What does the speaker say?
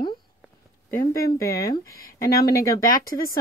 Boom, boom, boom. And now I'm going to go back to the